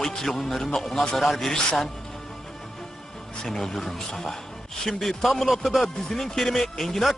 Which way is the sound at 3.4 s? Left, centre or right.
Centre.